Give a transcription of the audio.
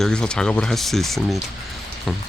여기서 작업을 할 수 있습니다.